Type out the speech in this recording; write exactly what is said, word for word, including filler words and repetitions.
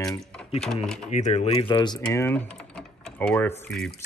And you can either leave those in, or if you